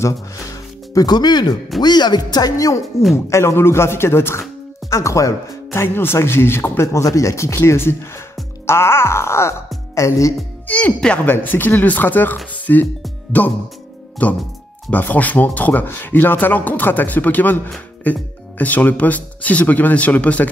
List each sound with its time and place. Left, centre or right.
0.0 s music: left
1.8 s speech: left
2.5 s speech: left
3.3 s speech: left
5.8 s groan: left
6.9 s speech: left
8.6 s groan: left
9.9 s speech: left
11.2 s speech: left